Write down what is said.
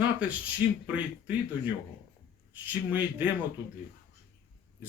Знати, з чим прийти до нього, з чим ми йдемо туди.